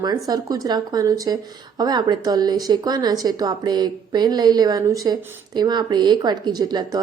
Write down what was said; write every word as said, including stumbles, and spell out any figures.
સરખું જ રાખવાનું છે. હવે આપણે તલને શેકવાના છે, તો આપણે એક પેન લઈ લેવાનું છે. તેમાં આપણે એક વાટકી જેટલા તલ.